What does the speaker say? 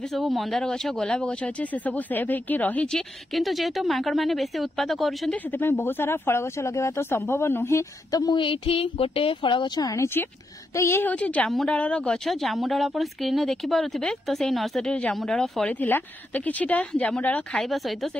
ସବୁ ମନ୍ଦାର ଗଛ, ଗୋଲାପ ଗଛ ଅଛି, ସେସବୁ ସେଭ୍ ହେଇକି ରହିଛି। କିନ୍ତୁ ଯେହେତୁ ମାଙ୍କଡ଼ମାନେ ବେଶୀ ଉତ୍ପାତ କରୁଛନ୍ତି, ସେଥିପାଇଁ ବହୁତ ସାରା ଫଳ ଗଛ ଲଗେଇବା ତ ସମ୍ଭବ ନୁହେଁ। ତ ମୁଁ ଏଇଠି ଗୋଟେ ଫଳ ଗଛ ଆଣିଛି। ତ ଇଏ ହେଉଛି ଜାମୁଡାଳର ଗଛ। ଜାମୁଡାଳ ଆପଣ ସ୍କ୍ରିନରେ ଦେଖିପାରୁଥିବେ। ତ ସେଇ ନର୍ସରୀରେ ଜାମୁଡାଳ ଫଳିଥିଲା। ତ କିଛିଟା ଜାମୁଡାଳ ଖାଇବା ସହିତ ସେ।